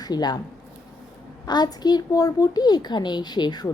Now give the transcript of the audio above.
ছিলাম। আজকের পর্বটি এখানেই শেষ হল।